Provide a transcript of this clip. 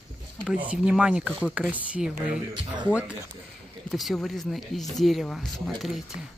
Обратите внимание, какой красивый вход. Это все вырезано из дерева. Смотрите.